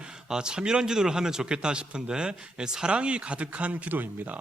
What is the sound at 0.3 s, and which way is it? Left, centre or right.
Speech, right.